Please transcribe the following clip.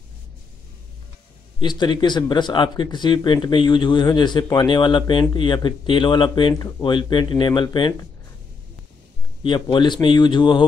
इस तरीके से ब्रश आपके किसी भी पेंट में यूज हुए हों, जैसे पानी वाला पेंट या फिर तेल वाला paint, oil paint, enamel paint या पॉलिश में यूज हुआ हो।